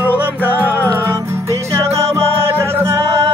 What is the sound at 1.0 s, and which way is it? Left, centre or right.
Music, right.